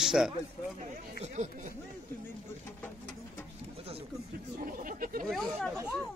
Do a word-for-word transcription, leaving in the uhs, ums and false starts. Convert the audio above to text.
Ça.